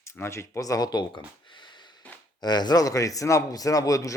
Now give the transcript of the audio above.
Значить, по заготовкам. Зразу кажу, ціна буде дуже.